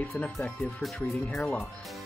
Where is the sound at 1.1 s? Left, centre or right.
Centre.